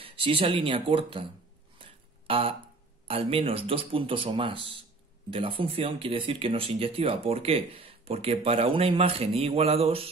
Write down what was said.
Si esa línea corta a al menos dos puntos o más de la función, quiere decir que no es inyectiva. ¿Por qué? Porque para una imagen y igual a 2,